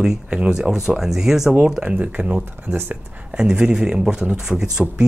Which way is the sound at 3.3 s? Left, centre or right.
Centre.